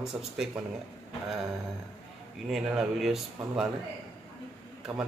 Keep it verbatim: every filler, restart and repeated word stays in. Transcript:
Subscribe பண்ணுங்கள். இன்னும் என்னென்ன வீடியோஸ் பண்ணலான்னு கமெண்ட்.